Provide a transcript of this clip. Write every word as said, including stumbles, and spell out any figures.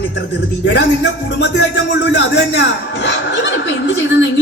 ഇത്ര ധൃതി? എടാ, നിന്നെ കുടുംബത്തിൽ കയറ്റാൻ കൊള്ളൂല, അത് തന്നെ. ഇവനിപ്പോ എന്ത് ചെയ്തെന്ന്?